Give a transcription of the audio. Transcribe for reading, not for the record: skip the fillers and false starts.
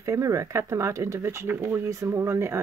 Ephemera, cut them out individually or use them all on their own.